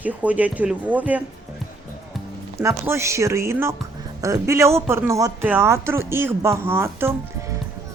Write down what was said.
Які ходять у Львові. На площі Ринок, біля оперного театру, їх багато.